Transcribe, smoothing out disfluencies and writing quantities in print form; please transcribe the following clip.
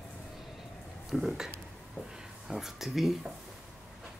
Look, I have a TV.